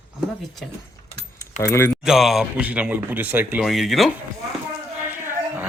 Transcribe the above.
അമ്മ കിച്ചൺ. ഞങ്ങൾ ഇതാ പൂശി നമ്മൾ പുതിയ സൈക്കിൾ വാങ്ങിയിരിക്കുന്നു.